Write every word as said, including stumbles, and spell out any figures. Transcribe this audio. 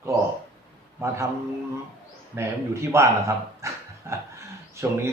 ก็ มาทำแหนมอยู่ที่บ้านนะครับ ช่วงนี้